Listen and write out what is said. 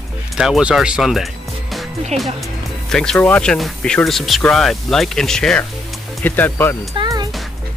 That was our Sunday. Okay, go. Thanks for watching. Be sure to subscribe, like, and share. Hit that button. Bye.